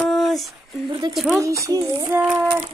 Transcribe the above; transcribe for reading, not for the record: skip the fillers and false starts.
Burada Çok güzel.